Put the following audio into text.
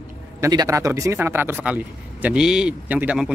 Dan tidak teratur. Di sini sangat teratur sekali. Jadi yang tidak mempunyai